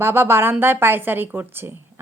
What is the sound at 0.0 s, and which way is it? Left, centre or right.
A woman's voice, right.